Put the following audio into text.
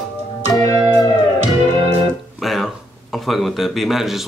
Man, I'm fucking with that beat. Man, I just